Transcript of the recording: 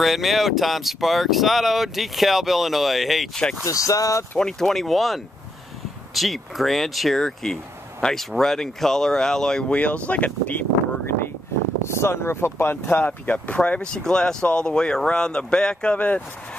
Red Mayo, Tom Sparks Auto, DeKalb, Illinois. Hey, check this out, 2021 Jeep Grand Cherokee. Nice red in color, alloy wheels, like a deep burgundy. Sunroof up on top. You got privacy glass all the way around the back of it.